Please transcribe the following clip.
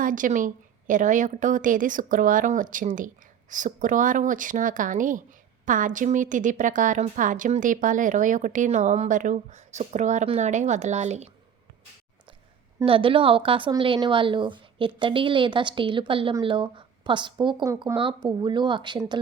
పాడ్యమి 21వ తేదీ శుక్రవారం వచ్చింది. శుక్రవారం వచ్చినా కానీ పాడ్యమి తిథి ప్రకారం పాడ్యమి దీపాలు 21 నవంబరు శుక్రవారం నాడే వదలాలి. నదిలో అవకాశం లేని వాళ్ళు ఇత్తడి లేదా స్టీలు పళ్ళెంలో పసుపు, కుంకుమ, పువ్వులు, అక్షింతలు.